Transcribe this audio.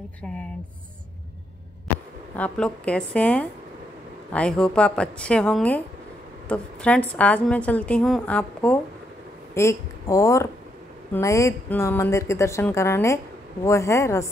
Friends, आप लोग कैसे हैं? I hope आप अच्छे होंगे। तो फ्रेंड्स, आज मैं चलती हूँ आपको एक और नए मंदिर के दर्शन कराने, वो है।